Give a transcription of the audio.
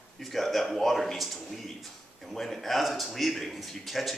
You've got that water needs to leave. And when, as it's leaving, if you catch it